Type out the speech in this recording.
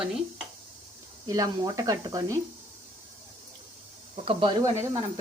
ఇలా మూట కట్టుకొని ఒక బరువు అనేది మనం.